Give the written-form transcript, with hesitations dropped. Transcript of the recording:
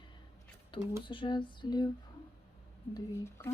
Туз жезлів, двійка.